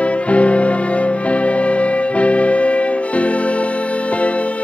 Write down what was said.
(no speech)